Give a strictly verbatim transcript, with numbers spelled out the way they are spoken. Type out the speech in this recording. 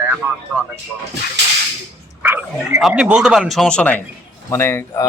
আপনি বলতে পারেন, সমস্যা নাই। মানে।